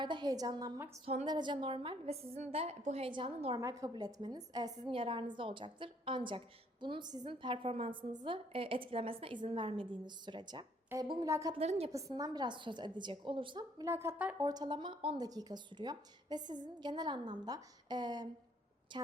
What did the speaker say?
Heyecanlanmak son derece normal ve sizin de bu heyecanı normal kabul etmeniz sizin yararınıza olacaktır. Ancak bunun sizin performansınızı etkilemesine izin vermediğiniz sürece. Bu mülakatların yapısından biraz söz edecek olursam, mülakatlar ortalama 10 dakika sürüyor ve sizin genel anlamda